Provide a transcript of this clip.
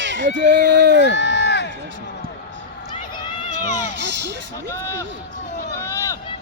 화이팅!